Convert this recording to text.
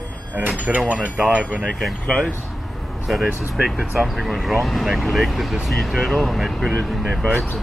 And it didn't want to dive when they came close. So they suspected something was wrong, and they collected the sea turtle and they put it in their boats.